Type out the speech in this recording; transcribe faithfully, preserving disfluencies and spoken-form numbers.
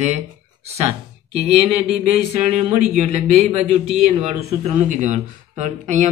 સાત કે એ ને ડી બે શ્રેણી મળી ગયું એટલે બે બાજુ ટી એન વાળું સૂત્ર મૂકી દેવાનું. તો અહીંયા.